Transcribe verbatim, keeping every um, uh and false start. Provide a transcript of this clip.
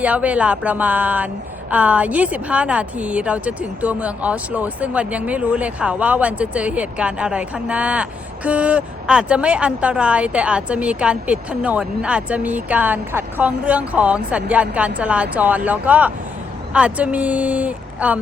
ยะเวลาประมาณอ่ายี่สิบห้า นาทีเราจะถึงตัวเมืองออสโล ซึ่งวันยังไม่รู้เลยค่ะว่าวันจะเจอเหตุการณ์อะไรข้างหน้า คืออาจจะไม่อันตรายแต่อาจจะมีการปิดถนน อาจจะมีการขัดข้องเรื่องของสัญญาณการจราจร แล้วก็ อาจจะมีเอิ่ม